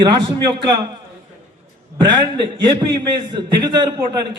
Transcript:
రాష్ట్రం యొక్క brand AP image దిగజారిపోవటానికి.